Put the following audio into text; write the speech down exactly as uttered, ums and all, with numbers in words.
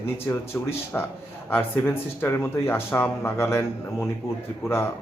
নিচে হচ্ছে উড়িষ্যা, আর সেভেন সিস্টারের মধ্যে এই আসাম, নাগাল্যান্ড, মণিপুর, ত্রিপুরা।